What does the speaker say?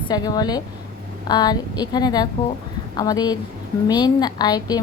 যাকে বলে। আর এখানে দেখো আমাদের মেন আইটেম।